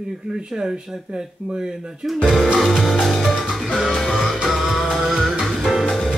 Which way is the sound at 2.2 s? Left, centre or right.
Centre.